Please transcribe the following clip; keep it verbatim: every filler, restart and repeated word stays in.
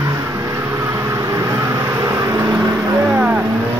Yeah.